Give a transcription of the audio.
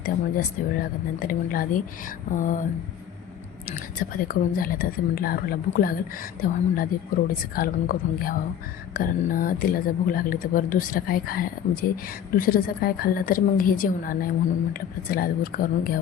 त्यामुळे जास्त वेळ लागत नाही. तरी म्हटलं आधी चपात्या करून झाल्या तर ते म्हटलं आरूला भूक लागेल, त्यामुळे म्हटलं आधी कुरवडीचं कालवण करून घ्यावं, कारण तिला जर भूक लागली तर बरं दुसरं काय म्हणजे दुसरं जर काय खाल्लं तर मग हे जेवणार नाही, म्हणून म्हटलं चला अगोदर करून घ्यावं.